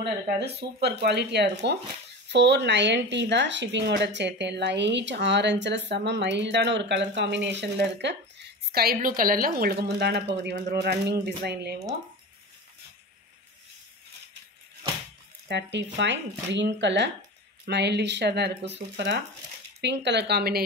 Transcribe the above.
கூட இருக்காது, சூப்பர் குவாலிட்டியாக இருக்கும். 490 தான் ஷிப்பிங்கோட சேர்த்தேன். லைட் ஆரஞ்சில் செம மைல்டான ஒரு கலர் காம்பினேஷனில் இருக்குது. ஸ்கை ப்ளூ கலரில் உங்களுக்கு முந்தான பகுதி வந்துடும் ரன்னிங் டிசைன்லேயும். 35 க்ரீன் கலர் மைல்டிஷாக தான் இருக்குது, சூப்பராக. Pink colour combination.